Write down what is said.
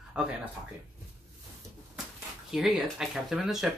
Okay, enough talking. Here he is. I kept him in the ship.